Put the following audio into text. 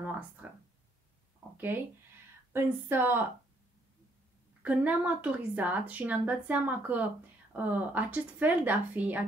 Noastră. Ok? Însă, când ne-am maturizat și ne-am dat seama că acest fel de a fi,